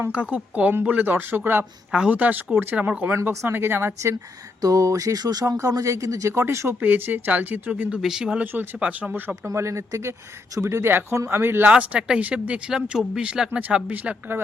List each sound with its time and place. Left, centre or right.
0.1 s speech: right
1.9 s speech: centre
2.1 s speech: right
4.6 s speech: right
6.3 s speech: right
6.8 s speech: right
8.0 s speech: centre
8.4 s speech: right
9.6 s speech: right
11.7 s speech: centre
13.5 s speech: right